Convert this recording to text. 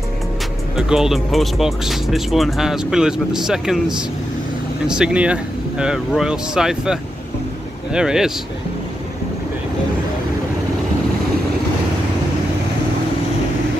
The golden post box. This one has Queen Elizabeth II's insignia, her royal cipher. There it is.